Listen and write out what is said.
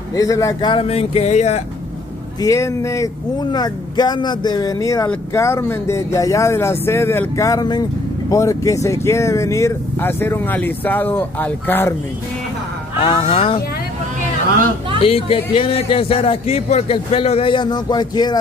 Dice la Carmen que ella tiene unas ganas de venir al Carmen, desde allá de la sede del Carmen, porque se quiere venir a hacer un alisado al Carmen. Ajá. Y que tiene que ser aquí porque el pelo de ella no cualquiera.